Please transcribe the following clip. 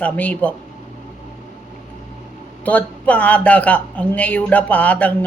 സമീപം. ത്വത്പാദക അങ്ങയുടെ പാദങ്ങൾ.